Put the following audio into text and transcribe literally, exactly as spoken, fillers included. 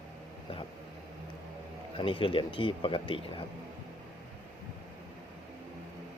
นะครับ อันนี้คือเหรียญที่ปกตินะครับ